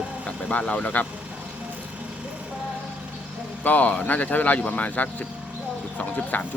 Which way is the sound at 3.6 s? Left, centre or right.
Left.